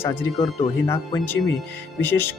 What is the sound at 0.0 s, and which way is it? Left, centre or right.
Speech, centre.